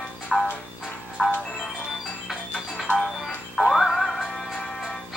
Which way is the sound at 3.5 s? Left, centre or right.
Centre.